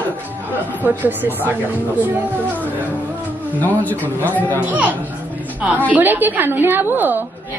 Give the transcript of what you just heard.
Photo session गुडियाको। गुडिया के खानु नि अब?